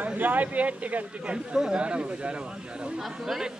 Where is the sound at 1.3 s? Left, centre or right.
Centre.